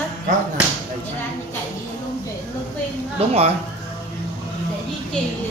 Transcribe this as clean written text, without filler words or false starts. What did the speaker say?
Có nè. Vậy là anh chạy luân chuyển luân phiên. Đúng rồi. Để duy trì.